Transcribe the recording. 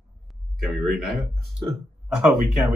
Can we rename it? Oh, we can.